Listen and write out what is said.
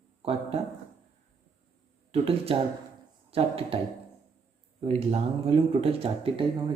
কয়েকটা, টোটাল চারটে টাইপ। এবার lung volume total চারটে টাইপ আমরা।